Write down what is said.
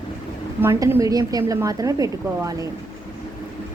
మంటను మీడియం ఫ్లేమ్లో మాత్రమే పెట్టుకోవాలి.